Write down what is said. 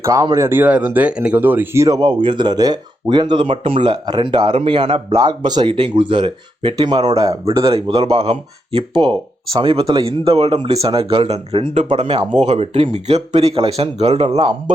Comedy நடிகராக இருந்து இன்னைக்கு வந்து ஒரு ஹீரோவாக உயர்ந்துறாரு. உயர்ந்தது மட்டும் இல்லை, ரெண்டு அருமையான பிளாக் பஸ்டர் ஹிட்டையும் கொடுத்தாரு. வெற்றிமாறனோட விடுதலை முதல் பாகம், இப்போது சமீபத்தில் இந்த வருடம் ரிலீஸ் ஆன கருடன், ரெண்டு படமே அமோக வெற்றி, மிகப்பெரிய கலெக்ஷன். கருடன்லாம் 50